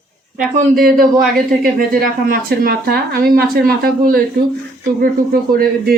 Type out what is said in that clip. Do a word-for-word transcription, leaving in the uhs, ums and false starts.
এখন দিয়ে দেবো আগে থেকে ভেজে রাখা মাছের মাথা। আমি মাছের মাথাগুলো একটু টুকরো টুকরো করে দিয়ে।